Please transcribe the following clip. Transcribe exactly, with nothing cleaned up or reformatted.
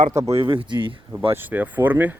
Карта бойових дій. Ви бачите, я в формі.